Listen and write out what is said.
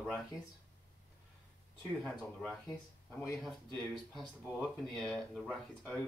The racket, two hands on the racket, and what you have to do is pass the ball up in the air and the racket over.